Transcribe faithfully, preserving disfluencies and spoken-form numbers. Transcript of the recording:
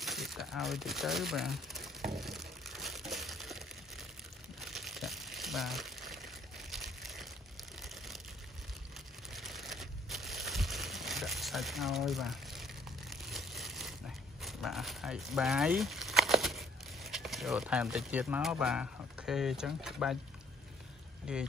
ដាក់ឲ្យតិចទៅបាទ ចាបាទ ដាក់សាច់ឲ្យបាទ នេះបាទ ហើយបាយយកថែមតិចទៀតមកបាទ។ អូខេ អញ្ចឹងច្បាច់លាយ។